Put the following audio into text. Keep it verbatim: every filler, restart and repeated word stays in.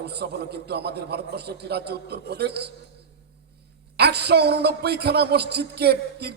উৎসব হলো, কিন্তু আমাদের ভারতবর্ষের একটি রাজ্য উত্তরপ্রদেশ একশো উননব্বই খানা মসজিদকে।